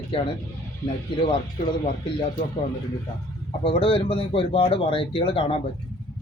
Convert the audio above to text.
നെക്കിൽ വർക്കുള്ളതും വർക്കില്ലാത്തതും ഒക്കെ വന്നിട്ടുണ്ട് കേട്ടോ. അപ്പോൾ ഇവിടെ വരുമ്പോൾ നിങ്ങൾക്ക് ഒരുപാട് വെറൈറ്റികൾ കാണാൻ പറ്റും.